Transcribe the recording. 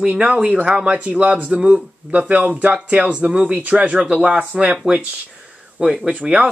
We know how much he loves the film DuckTales, the movie Treasure of the Lost Lamp, which we